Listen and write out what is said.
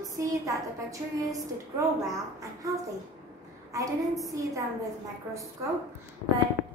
See that the bacteria did grow well and healthy. I didn't see them with microscope, but